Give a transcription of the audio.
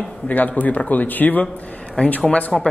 Obrigado por vir para a coletiva. A gente começa com uma